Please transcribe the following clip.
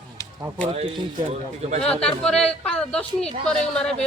তারপরে কি শুনছেন? হ্যাঁ, তারপরে 5-10 মিনিট পরে ওনারা।